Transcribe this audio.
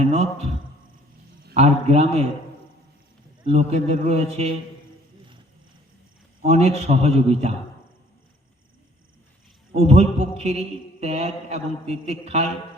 মেহনত আর গ্রামের লোকেদের রয়েছে অনেক সহযোগিতা। উভয় পক্ষেরই ত্যাগ এবং তিতিক্ষায়।